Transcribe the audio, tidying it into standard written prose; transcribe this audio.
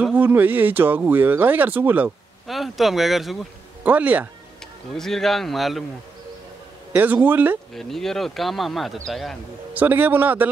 Subun we iye ichoku we. Koiker sukul au? Tom keker sukul. Kolya? Kokisir kang mwalimu. En sukul? Nikere ot kama matita kang nguni. So nikebunote.